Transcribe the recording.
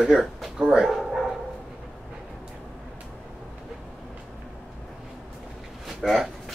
Here, go right. Back.